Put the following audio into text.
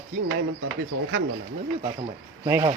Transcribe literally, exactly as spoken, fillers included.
ทิ้งไงมันตัดไปสองขั้นแล้วนะมันไม่ตัดทำไม ไหนครับ